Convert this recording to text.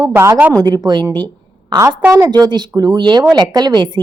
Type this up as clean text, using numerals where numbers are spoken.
బాగా ముదిరిపోయింది. ఆస్థాన జ్యోతిష్కులు ఏవో లెక్కలు వేసి.